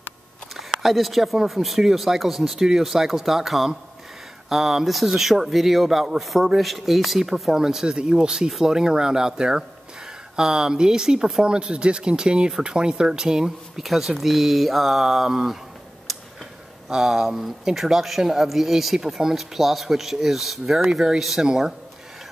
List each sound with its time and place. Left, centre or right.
0.8 s speech: centre
16.1 s tick-tock: centre
16.9 s speech: centre